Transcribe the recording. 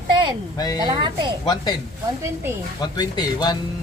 10. May Kalahati. 110, 120. 120, 1.